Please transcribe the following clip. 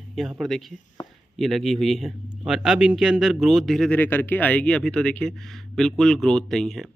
यहाँ पर देखिए ये लगी हुई है और अब इनके अंदर ग्रोथ धीरे धीरे करके आएगी। अभी तो देखिए बिल्कुल ग्रोथ नहीं है।